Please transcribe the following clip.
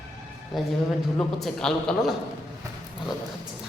মানে যেভাবে ধুলো পড়ছে কালো কালো না, ভালো দেখাচ্ছে না।